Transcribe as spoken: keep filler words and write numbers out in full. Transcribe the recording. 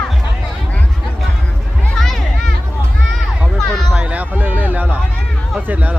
เขาไม่พ่นไฟแล้วเขาเลิกเล่นแล้วเหรอเขาเสร็จแล้วเหรอ?